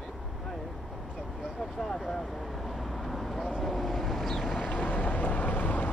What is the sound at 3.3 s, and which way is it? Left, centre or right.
Vehicle, centre.